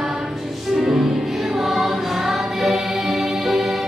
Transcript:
주시길 원하네.